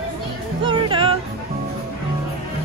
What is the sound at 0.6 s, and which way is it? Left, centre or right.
Speech, centre.